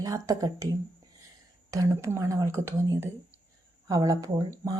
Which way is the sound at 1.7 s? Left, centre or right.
Right.